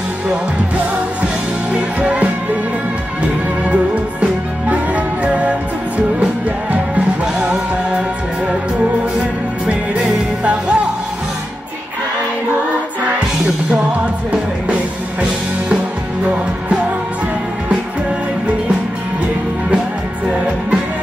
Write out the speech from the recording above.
โปรดของฉันไม่เคยเปลี่ยนยิ่งรู้สึกเหมือนเดิมทุกๆอย่างแววตาเธอคู่นั้นไม่ได้ต่าง ที่เคยรู้ใจก็เพราะเธอยังเป็นคนโปรดของฉันไม่เคยเปลี่ยนยิ่งรักเธอเหมือน